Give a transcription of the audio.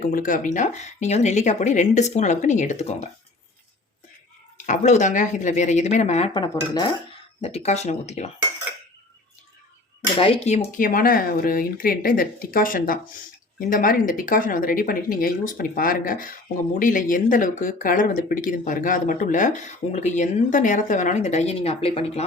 உங்களுக்கு அப்படின்னா நீங்கள் வந்து நெல்லிக்காய் பொடி 2 ஸ்பூன் அளவுக்கு நீங்கள் எடுத்துக்கோங்க. அவ்வளவுதாங்க. இதில் வேறு எதுவுமே நம்ம ஆட் பண்ண போகிறதில்ல. இந்த டிகாஷனை ஊற்றிக்கலாம். இந்த டைக்கு முக்கியமான ஒரு இன்க்ரீடியண்ட்டு இந்த டிகாஷன் தான். இந்த மாதிரி இந்த டிகாஷனை வந்து ரெடி பண்ணிவிட்டு நீங்கள் யூஸ் பண்ணி பாருங்கள். உங்கள் முடியில் எந்த அளவுக்கு கலர் வந்து பிடிக்குதுன்னு பாருங்கள். அது மட்டும் இல்லை, உங்களுக்கு எந்த நேரத்தை வேணாலும் இந்த டையை நீங்கள் அப்ளை பண்ணிக்கலாம்.